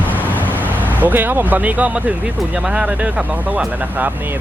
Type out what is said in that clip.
โอเคครับผมตอนนี้ก็มาถึงที่ศูนย์ยามาฮ่าไรเดอร์ขับนครสวรรค์แล้วนะครับนี่